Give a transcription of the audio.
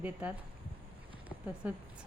देतात. तसंच.